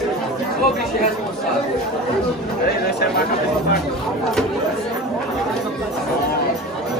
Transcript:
Ô, bicho irresponsável. Ei, deixa a cabeça.